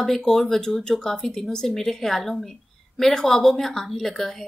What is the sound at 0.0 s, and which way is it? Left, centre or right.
A woman's voice, centre.